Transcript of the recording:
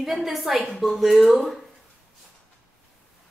Even this like blue